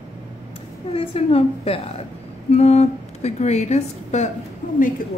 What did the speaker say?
These are not bad. Not the greatest, but we'll make it work.